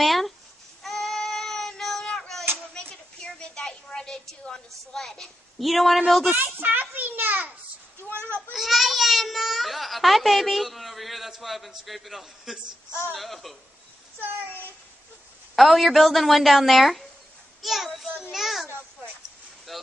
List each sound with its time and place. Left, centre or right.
0.0 s babbling: centre
0.8 s child singing: centre
2.9 s a sound: left
4.3 s a woman's voice: centre
6.3 s children playing: right
8.1 s a sound: right
8.5 s a sound: centre
13.1 s a woman's voice: centre
15.5 s a woman's voice: centre
17.6 s child singing: centre
18.3 s a sound: centre
19.7 s vehicle: centre